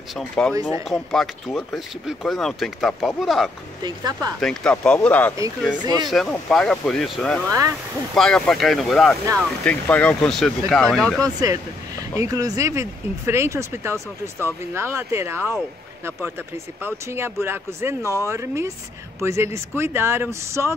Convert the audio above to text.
São Paulo não compactua com esse tipo de coisa, não. Tem que tapar o buraco. Tem que tapar. Tem que tapar o buraco. Inclusive, porque você não paga por isso, né? Não é? Não paga para cair no buraco? Não. E tem que pagar o conserto do carro ainda. Tem que pagar o conserto. Inclusive, em frente ao Hospital São Cristóvão, na lateral, na porta principal, tinha buracos enormes, pois eles cuidaram só